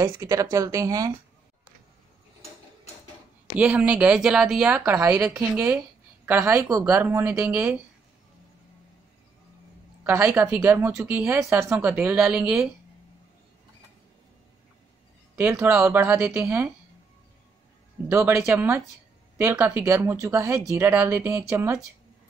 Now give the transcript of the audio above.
Gas की तरफ चलते हैं। ये हमने गैस जला दिया, कढ़ाई रखेंगे, कढ़ाई को गर्म होने देंगे। कढ़ाई काफ़ी गर्म हो चुकी है, सरसों का तेल डालेंगे। तेल थोड़ा और बढ़ा देते हैं, 2 बड़े चम्मच। तेल काफ़ी गर्म हो चुका है, जीरा डाल देते हैं 1 चम्मच।